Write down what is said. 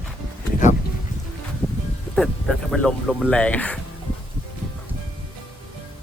เห็นไหมครับ แต่ทำไมลมมันแรงอะ